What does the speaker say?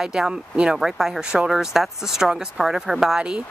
Down, you know, right by her shoulders. That's the strongest part of her body.